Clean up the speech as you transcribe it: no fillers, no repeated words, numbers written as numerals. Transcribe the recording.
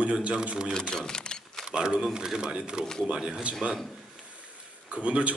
현장, 좋은 현장 말로는 되게 많이 들었고 많이 하지만 그분들.